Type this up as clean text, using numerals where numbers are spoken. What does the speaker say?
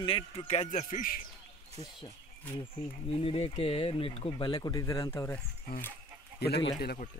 Net to catch the fish. Fish. ಮೀನು ಹಿಡಿಯೋಕ್ಕೆ ನೆಟ್ಗೂ ಬಲೆ ಕೊಟ್ಟಿದ್ದೀರ ಅಂತವ್ರೆ. ಇಲ್ಲ, ಕೊಟ್ಟಿಲ್ಲ, ಕೊಟ್ಟಿಲ್ಲ.